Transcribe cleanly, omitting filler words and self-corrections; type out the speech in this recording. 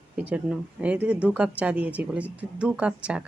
এই জন্য। এইদিকে 2 কাপ চা দিয়েছি, বলেছি তুই 2 কাপ চা।